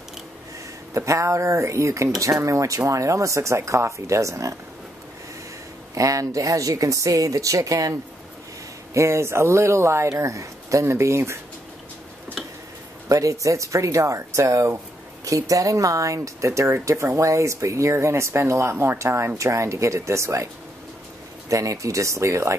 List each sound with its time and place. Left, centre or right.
0.9 s speech: right
5.9 s speech: right
8.9 s speech: right
13.1 s speech: right
15.2 s speech: right
21.5 s speech: right